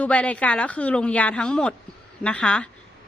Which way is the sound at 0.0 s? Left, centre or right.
Centre.